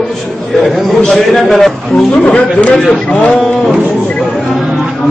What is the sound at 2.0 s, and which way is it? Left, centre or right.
Speech, left.